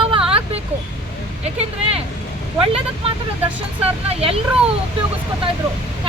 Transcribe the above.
ಆಗಬೇಕು. ಯಾಕೆಂದ್ರೆ ಒಳ್ಳೇದಕ್ಕೆ ಮಾತ್ರ ದರ್ಶನ್ ಸರ್ನ ಎಲ್ಲರೂ ಉಪಯೋಗಿಸ್ಕೊತಾ ಇದ್ರು.